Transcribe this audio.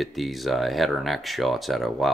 Get these head or neck shots at a wild.